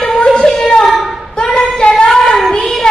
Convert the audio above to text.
மூச்சிலும் துணிச்சலோடும் வீர.